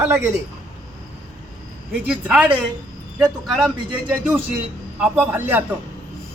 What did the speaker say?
गेले. हे जे झाड आहे हे तुकाराम बीजेच्या दिवशी आपोआप हल्ले जातं.